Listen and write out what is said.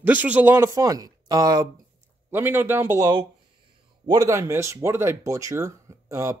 This was a lot of fun. Let me know down below, what did I miss? What did I butcher?